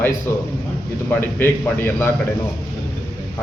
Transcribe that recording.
Voice ಇದು ಮಾಡಿ, fake ಮಾಡಿ ಎಲ್ಲ ಕಡೆನೂ.